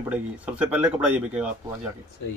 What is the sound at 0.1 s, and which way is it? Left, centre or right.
Speech, centre.